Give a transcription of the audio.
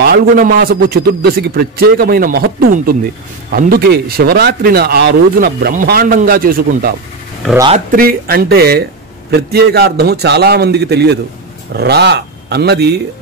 ఫాల్గుణ మాసపు చతుర్దశికి ప్రత్యేకమైన మహత్వం ఉంటుంది. అందుకే శివరాత్రిని ఆ రోజున బ్రహ్మాండంగా చేసుకుంటాం. రాత్రి అంటే ప్రత్యేకార్థము చాలామందికి తెలియదు. రా అన్నది